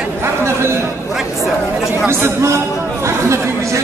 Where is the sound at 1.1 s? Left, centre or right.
Centre.